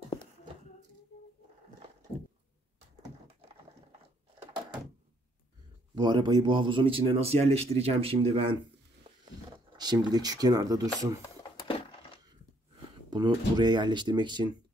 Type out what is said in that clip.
Bu arabayı bu havuzun içine nasıl yerleştireceğim şimdi ben? Şimdilik şu kenarda dursun. Bunu buraya yerleştirmek için.